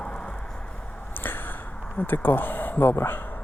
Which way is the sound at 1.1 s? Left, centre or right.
Left.